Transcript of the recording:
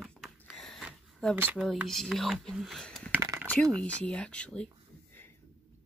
That was really easy to open. Too easy, actually.